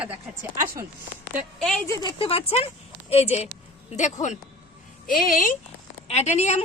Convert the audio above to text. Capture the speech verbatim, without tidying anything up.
দেখাচ্ছে, আসুন। তো এই যে দেখতে পাচ্ছেন, এই যে দেখুন, এই অ্যাডেনিয়াম।